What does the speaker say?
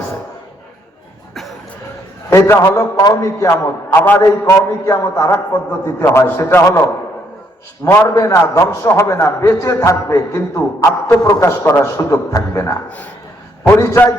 এটা হলো কওমি কিয়ামত। আবার এই কওমি কিয়ামত আর এক পদ্ধতিতে হয়, সেটা হলো মরবে না, ধ্বংস হবে না, বেঁচে থাকবে, কিন্তু আত্মপ্রকাশ করার সুযোগ থাকবে না, পরিচয়।